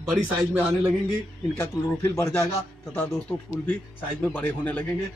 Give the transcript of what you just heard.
बड़ी साइज में आने लगेंगी, इनका क्लोरोफिल बढ़ जाएगा तथा दोस्तों फूल भी साइज में बड़े होने लगेंगे।